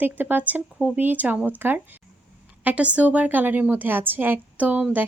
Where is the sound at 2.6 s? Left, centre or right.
Right.